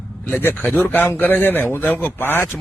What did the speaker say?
એટલે જે ખજૂર કામ કરે છે ને, હું તો એમ કહું 5.